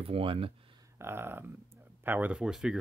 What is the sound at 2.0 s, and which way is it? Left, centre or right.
Speech, right.